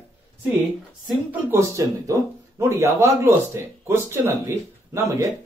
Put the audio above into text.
C, simple question ಇದು ನೋಡಿ. ಯಾವಾಗ್ಲೂ ಅಷ್ಟೇ, ಕ್ವಶನ್ ಅಲ್ಲಿ ನಮಗೆ.